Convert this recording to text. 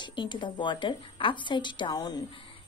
Into the water upside down.